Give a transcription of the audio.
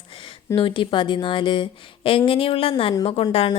114. എങ്ങനെയുള്ള നന്മ കൊണ്ടാണ്